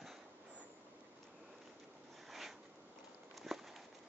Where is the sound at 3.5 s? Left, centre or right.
Centre.